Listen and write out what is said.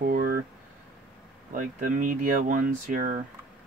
For like the media ones, your